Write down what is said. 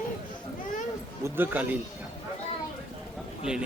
बुद्धकालीन लेणे.